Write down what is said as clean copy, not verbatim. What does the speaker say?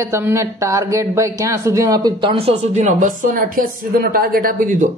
તમને ટાર્ગેટ ભાઈ ક્યાં સુધીનો આપી? 300 સુધીનો, 288 સુધીનો ટાર્ગેટ આપી દીધો.